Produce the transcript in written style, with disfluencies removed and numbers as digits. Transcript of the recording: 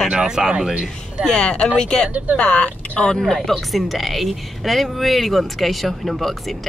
In our family. Yeah, and we get back on Boxing Day, and I didn't really want to go shopping on Boxing Day.